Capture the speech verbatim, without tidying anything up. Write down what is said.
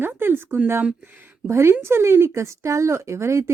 తెలుసుకుందాం. భరించలేని కష్టాల్లో ఎవరైతే